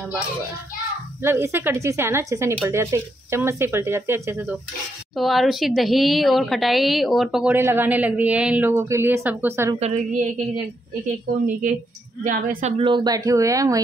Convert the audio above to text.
बार बार, मतलब इसे कड़ची से है ना अच्छे से नहीं पलटे जाते, चम्मच से पलटे जाते अच्छे से। तो आरुषि दही और खटाई और पकौड़े लगाने लग रही है इन लोगों के लिए, सबको सर्व कर रही है एक एक एक एक को नीचे जहाँ पे सब लोग बैठे हुए हैं वहीं।